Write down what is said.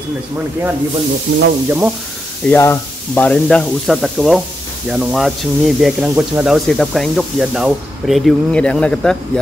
Na·simang nikenga, indiba nokningo ong·jamo. Ia barenda usa dakgipao. Ian ong·a chingni bag-rangko chinga da·o set up ka·engjok. Ia da·o ready ong·e re·angna gita. Ia.